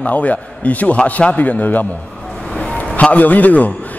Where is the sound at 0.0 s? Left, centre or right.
Left.